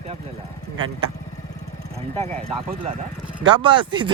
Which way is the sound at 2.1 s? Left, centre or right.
Centre.